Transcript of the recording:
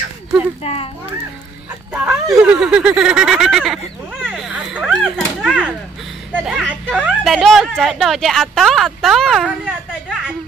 Tại đô trời đồ chạy à to à to.